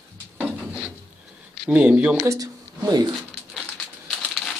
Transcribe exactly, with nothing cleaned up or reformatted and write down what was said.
Имеем емкость, мы их.